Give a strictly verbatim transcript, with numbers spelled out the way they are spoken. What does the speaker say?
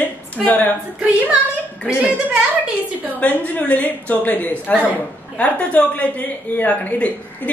എന്താ പറയാ, ക്രീമാണ്, പക്ഷേ ഇത് വേറെ ടേസ്റ്റ് കേട്ടോ. സ്പെഞ്ചിനുള്ളിൽ ചോക്ലേറ്റ്, അത് സംഭവം. അടുത്ത ചോക്ലേറ്റ് ഈ ആക്കണം. ഇത് ഇത്.